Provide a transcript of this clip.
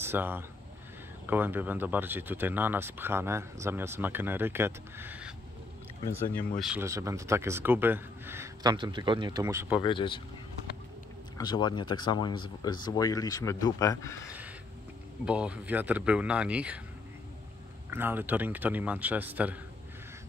A gołębie będą bardziej tutaj na nas pchane zamiast na Connecticut. Więc ja nie myślę, że będą takie zguby. W tamtym tygodniu to muszę powiedzieć, że ładnie tak samo im złoiliśmy dupę, bo wiatr był na nich. No ale Torrington i Manchester.